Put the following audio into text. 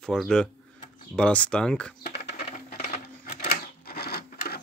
For the ballast tank.